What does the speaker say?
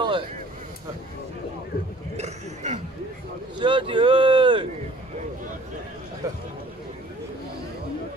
Sjedi, ej!